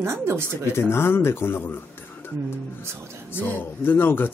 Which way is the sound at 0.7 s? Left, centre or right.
Left.